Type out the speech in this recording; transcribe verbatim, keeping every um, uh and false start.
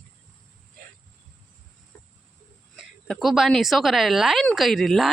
તો કુબાની છોકરાએ લાઈન કરી, લાઈન.